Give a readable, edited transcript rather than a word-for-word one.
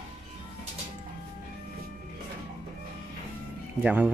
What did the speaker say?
Giảm hơn.